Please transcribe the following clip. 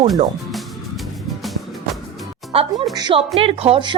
পূর্ণ। আপনার স্বপ্নের ঘর।